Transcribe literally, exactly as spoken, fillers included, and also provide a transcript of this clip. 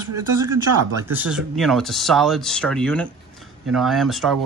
It does a good job. Like, this is, you know, it's a solid, sturdy unit. You know, I am a Star Wars